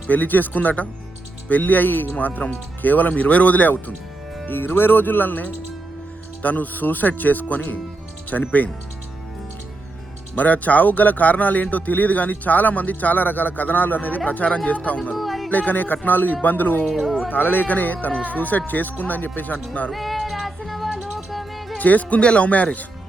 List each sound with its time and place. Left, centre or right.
0.1 s speech: left
4.4 s speech: left
8.3 s speech: left
10.3 s speech: left
15.1 s music: centre
15.4 s speech: left
16.8 s speech: centre
17.2 s speech: left
19.9 s music: centre
21.8 s speech: left